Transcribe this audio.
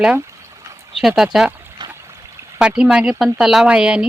आपल्या शेताच्या पाठीमागे पण तलाव आहे आणि.